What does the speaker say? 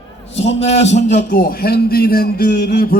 손에 손잡고 Hand in Hand를.